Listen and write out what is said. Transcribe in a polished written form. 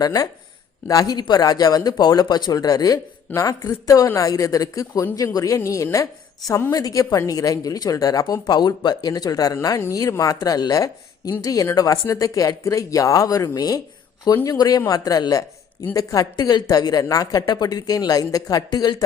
உடனே இந்த அகிரிப்பா ராஜா வந்து பவுலப்பா சொல்கிறாரு, நான் கிறிஸ்தவன் ஆகிறதற்கு கொஞ்சம் குறைய நீ என்ன சம்மதிக்க பண்ணுகிறேன்னு சொல்லி சொல்கிறாரு. அப்போ பவுல் என்ன சொல்கிறாருன்னா, நீர் மாத்திரம் இல்லை, இன்று என்னோட வசனத்தை கேட்கிற யாவருமே கொஞ்சம் குறைய மாத்திரம் இல்லை, இந்த கட்டுகள் தவிர, நான் கட்டப்பட்டிருக்கேன்ல, இந்த கட்டுகள்.